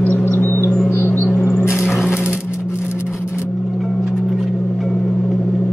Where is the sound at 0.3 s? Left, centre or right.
Left.